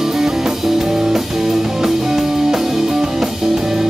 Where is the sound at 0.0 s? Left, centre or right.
Centre.